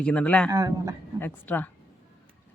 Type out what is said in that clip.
ഇരിക്കുന്നുണ്ടല്ലേ? അതെ മോളെ. എക്സ്ട്രാ.